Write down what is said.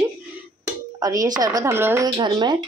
और ये शरबत हम लोगों के घर में।